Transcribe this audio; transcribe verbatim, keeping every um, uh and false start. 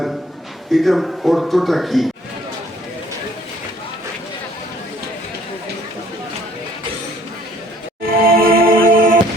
এটার অর্থটা কি?